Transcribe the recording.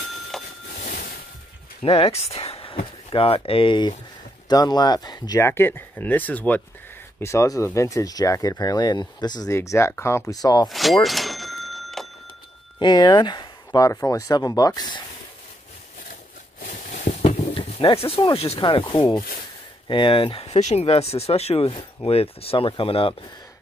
Next, got a Dunlap jacket, and this is what we saw. This is a vintage jacket apparently, and this is the exact comp we saw for it. And bought it for only $7. Next, this one was just kind of cool. And fishing vests, especially with summer coming up,